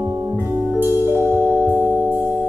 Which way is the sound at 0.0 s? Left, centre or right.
Right.